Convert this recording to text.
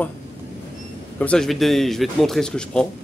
Comme ça, je vais te montrer ce que je prends.